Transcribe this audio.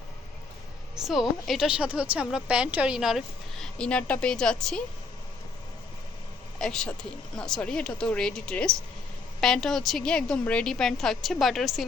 So এটার সাথে হচ্ছে আমরা প্যান্ট আর ইনারটা পেয়ে যাচ্ছি একসাথেই। না সরি, এটা তো রেডি ড্রেস। প্যান্টটা হচ্ছে গিয়ে একদম রেডি প্যান্ট থাকছে, বাটার সিল্ক।